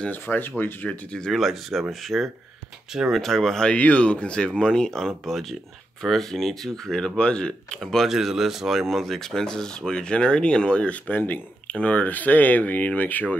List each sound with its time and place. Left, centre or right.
0.1 s speech: left
1.3 s speech: centre
3.7 s speech: left
5.0 s speech: centre
7.2 s speech: left
7.8 s speech: centre
8.1 s speech: centre
8.8 s speech: centre; by 11.0 s left
11.1 s speech: left
11.6 s speech: left